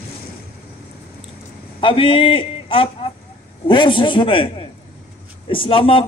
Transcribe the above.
अभी आप गौर से सुने, इस्लामाबाद।